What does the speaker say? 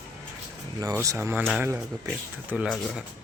નવો સામાન આવે લાગે, પેક થતો લાગે.